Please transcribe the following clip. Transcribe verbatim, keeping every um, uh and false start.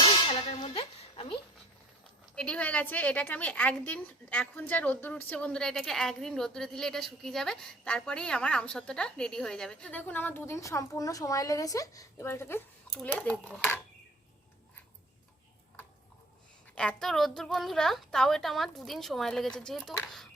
থালাটার মধ্যে আমি রেডি হয়ে গেছে। এটাকে আমি একদিন, এখন যা রোদ্দুর উঠছে বন্ধুরা, এটাকে একদিন রোদ্দুরে দিলে এটা শুকিয়ে যাবে, তারপরেই আমার আমসত্ত্বটা রেডি হয়ে যাবে। তো দেখুন আমার দুদিন সম্পূর্ণ সময় লেগেছে। এবার এটাকে তুলে দেখব। এত রোদ্দুর বন্ধুরা, তাও এটা আমার দুদিন সময় লেগেছে, যেহেতু।